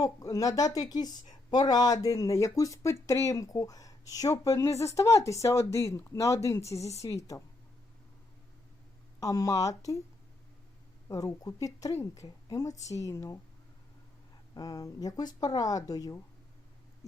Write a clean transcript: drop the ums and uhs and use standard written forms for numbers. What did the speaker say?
Надати якісь поради, якусь підтримку, щоб не заставатися один наодинці зі світом, а мати руку підтримки емоційну, якоюсь порадою.